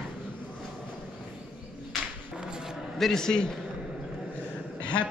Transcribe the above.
There you see.